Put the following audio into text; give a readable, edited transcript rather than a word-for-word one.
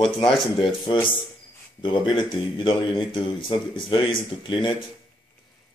What's nice in that, first, durability. You don't really need to, it's very easy to clean it.